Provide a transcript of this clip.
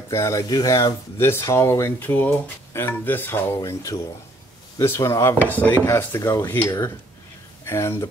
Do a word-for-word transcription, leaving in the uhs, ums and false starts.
That I do have this hollowing tool and this hollowing tool. This one obviously has to go here, and the